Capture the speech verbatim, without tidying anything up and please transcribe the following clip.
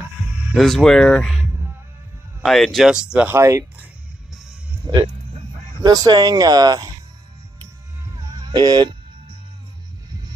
This is where I adjust the height. It, this thing, uh, it.